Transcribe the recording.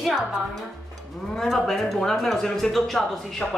Vicino al bagno. Va bene, buono, almeno se non si è docciato si sciacqua.